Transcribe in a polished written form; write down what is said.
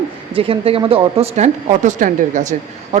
যেখান থেকে আমাদের অটো স্ট্যান্ডের কাছে।